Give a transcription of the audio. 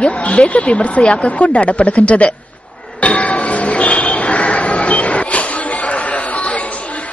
வெகு விமர்சையாக கொண்டாடப்படுகின்றது.